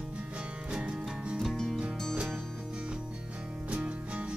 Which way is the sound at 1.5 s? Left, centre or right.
Centre.